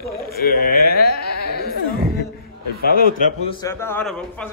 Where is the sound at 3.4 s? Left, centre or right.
Centre.